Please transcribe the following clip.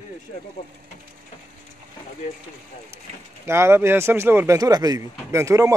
لا بها السمش الأول peinture حبايبي، peinture.